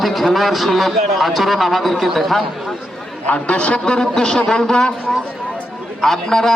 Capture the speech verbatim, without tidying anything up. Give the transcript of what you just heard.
খেলোয়াড় সুলভ আচরণ আমাদেরকে দেখান। আর দর্শকদের উদ্দেশ্যে বলবো, আপনারা।